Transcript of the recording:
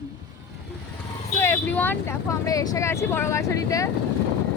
তো এভরিওয়ান, দেখো আমরা এসে গেছি বড় কাছারিতে।